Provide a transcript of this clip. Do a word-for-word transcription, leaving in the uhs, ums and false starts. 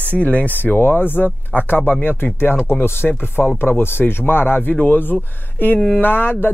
Silenciosa, acabamento interno, como eu sempre falo para vocês, maravilhoso, e nada.